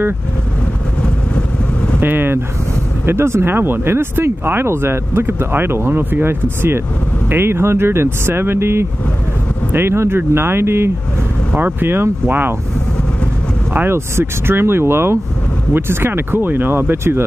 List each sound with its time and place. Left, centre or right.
2.0 s speech: right
3.1 s speech: right
11.5 s speech: right
13.8 s speech: right